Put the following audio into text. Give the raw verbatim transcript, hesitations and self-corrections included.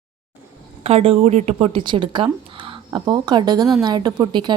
കടുക് കൂടിയിട്ട് പൊട്ടിച്ചെടുക്കാം. അപ്പോൾ കടുക് നന്നായിട്ട് പൊട്ടി.